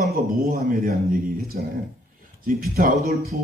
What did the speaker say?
모호함에 대한 얘기 했잖아요. 지금 피터 아우돌프